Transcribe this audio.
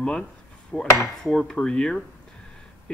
Month, 4 per year.